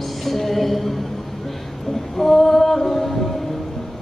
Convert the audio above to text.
Said.